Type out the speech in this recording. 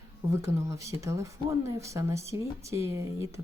Викинула всі телефони, все на світі, і